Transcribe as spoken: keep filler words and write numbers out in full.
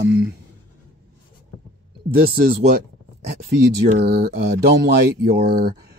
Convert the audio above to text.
Um, this is what feeds your uh, dome light, your